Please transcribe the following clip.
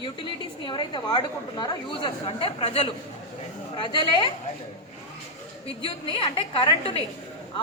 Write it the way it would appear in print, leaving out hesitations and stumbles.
యూటిలిటీస్ని ఎవరైతే వాడుకుంటున్నారో యూజర్స్ అంటే ప్రజలే విద్యుత్ని అంటే కరెంటుని.